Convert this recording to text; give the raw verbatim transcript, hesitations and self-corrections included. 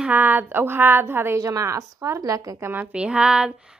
هذا أو هذا، هذا يا جماعة أصفر، لكن كمان في هذا.